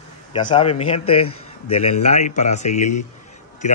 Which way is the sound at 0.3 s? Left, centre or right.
Centre.